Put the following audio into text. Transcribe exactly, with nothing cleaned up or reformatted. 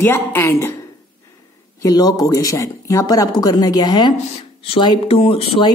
दिया एंड, ये लॉक हो गया शायद। यहाँ पर आपको करना क्या है, swipe to swipe.